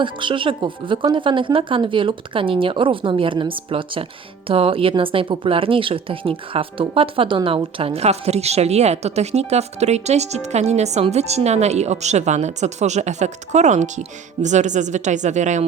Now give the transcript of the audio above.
Krzyżyków wykonywanych na kanwie lub tkaninie o równomiernym splocie. To jedna z najpopularniejszych technik haftu, łatwa do nauczenia. Haft Richelieu to technika, w której części tkaniny są wycinane i obszywane, co tworzy efekt koronki. Wzory zazwyczaj zawierają